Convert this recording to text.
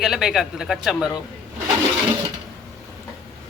ಬೇಕಾಗ್ತದೆ ಕಚ್ಚಂಬರು.